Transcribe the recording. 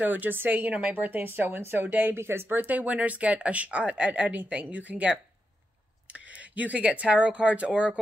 So just say, you know, my birthday is so-and-so day, because birthday winners get a shot at anything. You could get tarot cards, oracle.